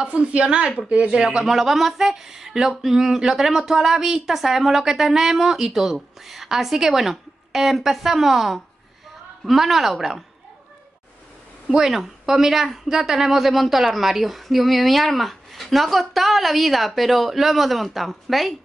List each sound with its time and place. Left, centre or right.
0.0 s a woman's voice: right
1.1 s a woman's voice: centre
11.7 s a woman's voice: centre